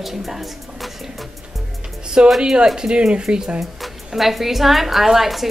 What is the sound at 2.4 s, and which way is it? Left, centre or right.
Speech, right.